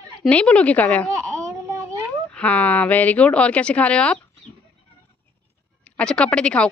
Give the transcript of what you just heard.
नहीं बोलोगे काव्या? हाँ, वेरी गुड। और क्या सिखा रहे हो आप? अच्छा, कपड़े दिखाओ।